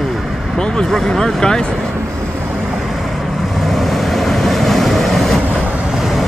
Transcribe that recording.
Volvo's working hard, guys.